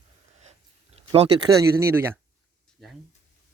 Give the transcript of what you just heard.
ลองติดเครื่องอยู่ที่นี่ดูยัง ยัง